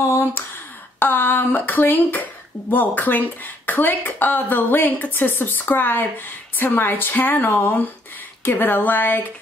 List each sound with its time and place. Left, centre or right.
0.0 s speech: left